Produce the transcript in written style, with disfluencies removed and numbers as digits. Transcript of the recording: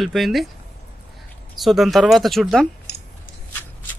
వెళ్ళిపోయింది. సో దాని తర్వాత చూద్దాం.